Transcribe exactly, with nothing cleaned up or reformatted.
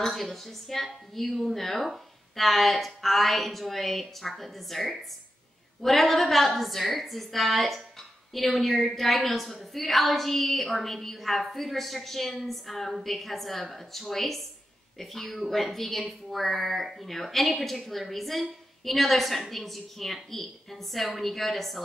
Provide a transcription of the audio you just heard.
Allergylicious yet, you will know that I enjoy chocolate desserts. What I love about desserts is that, you know, when you're diagnosed with a food allergy, or maybe you have food restrictions um, because of a choice, if you went vegan for, you know, any particular reason, you know there's certain things you can't eat. And so when you go to